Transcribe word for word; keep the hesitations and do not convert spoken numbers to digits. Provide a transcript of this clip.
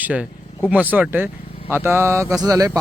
आहे, खूप मस्त वाटतंय. आता कसं झालंय.